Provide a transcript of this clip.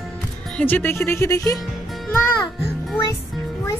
এই যে দেখি দেখি দেখি। মা।